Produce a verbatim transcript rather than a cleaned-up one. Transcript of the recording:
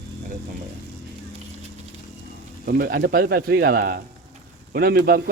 అదే తొంభై. తొంభై అంటే పది రూపాయలు ఫ్రీ కదా. ఉన్నా మీ బంక్.